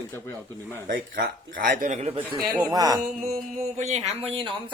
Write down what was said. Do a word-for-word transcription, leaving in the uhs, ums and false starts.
จะไปเอาตัวนี้มา ไปขาขายตัวนั้นก็เลยไปซื้อ แต่ โค้งมา หมูหมูหมูพ่อใหญ่หำพ่อใหญ่หนอม